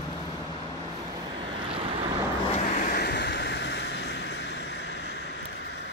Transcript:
(no speech)